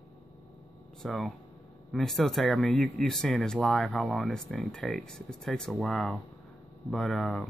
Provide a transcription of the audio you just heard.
So, I mean, still take, I mean, you seeing this live, how long this thing takes. It takes a while, but